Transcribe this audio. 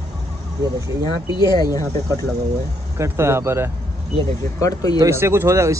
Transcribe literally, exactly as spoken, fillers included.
ये देखिए यहाँ पे ये है, यहाँ पे कट लगा हुआ है। कट तो यहाँ पर है, ये देखिए कट तो ये तो इससे कुछ हो जाएगा।